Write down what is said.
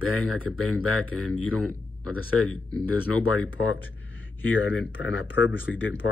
Bang, I could bang back, and you don't, like I said, there's nobody parked here. I didn't, and I purposely didn't park.